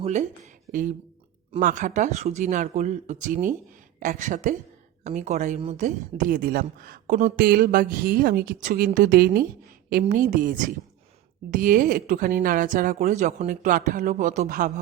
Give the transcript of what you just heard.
হলে এই মাখাটা সুজি, নারকোল, চিনি একসাথে আমি কড়াইয়ের মধ্যে দিয়ে দিলাম। কোনো তেল বা ঘি আমি কিচ্ছু কিন্তু দেইনি, এমনিই দিয়েছি। দিয়ে একটুখানি নাড়াচাড়া করে যখন একটু আঠালো মতো ভাব।